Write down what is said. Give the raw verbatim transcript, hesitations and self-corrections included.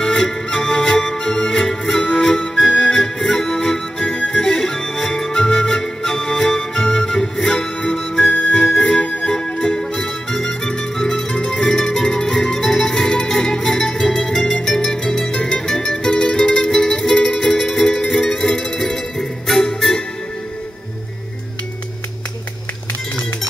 (no speech)